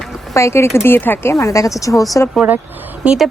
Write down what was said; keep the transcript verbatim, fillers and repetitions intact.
পাইকারি দিয়ে থাকে, মানে দেখা যাচ্ছে হোলসেল প্রোডাক্ট নিতে।